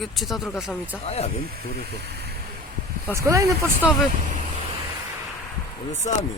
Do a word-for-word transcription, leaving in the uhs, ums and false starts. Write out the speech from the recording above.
Czy ta druga samica? A ja wiem, który to. Patrz, kolejny pocztowy. Może sami.